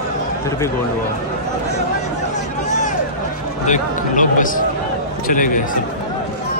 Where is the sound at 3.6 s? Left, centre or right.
Left.